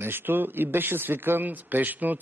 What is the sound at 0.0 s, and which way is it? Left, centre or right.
A man's voice, right.